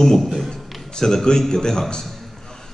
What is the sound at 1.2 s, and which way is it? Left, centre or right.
Speech, left.